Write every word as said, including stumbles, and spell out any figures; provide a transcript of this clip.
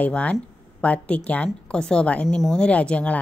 Taiwan, Vatican, Kosovo എന്നീ മൂന്ന് രാജ്യങ്ങളാണ്.